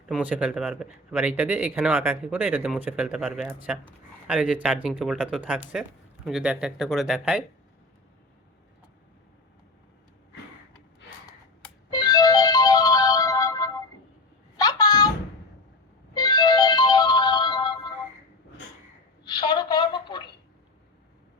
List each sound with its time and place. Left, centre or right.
0.1 s speech: centre
11.9 s music: centre
14.5 s a sound: centre
16.1 s music: centre
19.2 s telephone: centre